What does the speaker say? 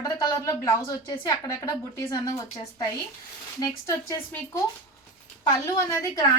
Colour లో blouse వచ్చేసి అక్కడక్కడ బుటీస్ అన్నవి వచ్చేస్తాయి. నెక్స్ట్ వచ్చేసి మీకు పళ్ళు అనేది గ్రాండ్.